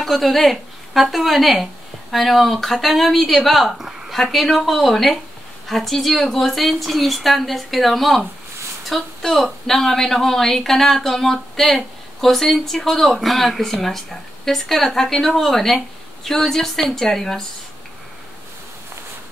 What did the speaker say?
ことで、あとはね、型紙では丈の方をね、85センチにしたんですけども、ちょっと長めの方がいいかなと思って5センチほど長くしました。ですから丈の方はね、90センチあります。